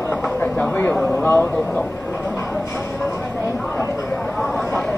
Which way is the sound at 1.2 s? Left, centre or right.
Left.